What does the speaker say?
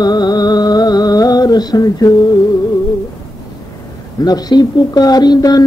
سمجهو. نفسي پڪاريندا.